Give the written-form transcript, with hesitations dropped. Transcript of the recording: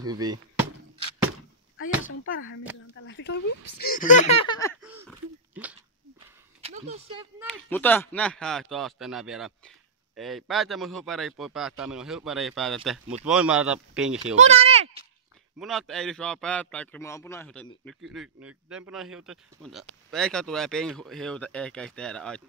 Hyvin. Ai se on parhaimmillaan tällä hetkellä. Ups. No kun se näyttää. Mutta nähdään taas tänään vielä. Ei päätä mun hiusväri voi päättää minun hiusväri päätätte, mut voin varata pink hiukset. Punainen! Munat ei saa päättää, koska mulla on punainen hiukset. Nyt punainen hiukset, mutta ehkä tulee pink hiukset, ehkä ei tiedä.